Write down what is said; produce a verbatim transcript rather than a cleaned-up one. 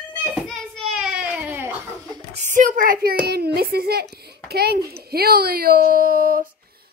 Misses it! Super Hyperion misses it. King Helios.